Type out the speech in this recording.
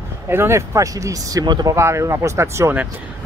E non è facilissimo trovare una postazione.